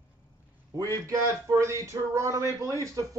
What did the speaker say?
We've got for the Toronto Maple Leafs to